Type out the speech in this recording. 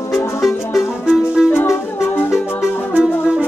(no speech)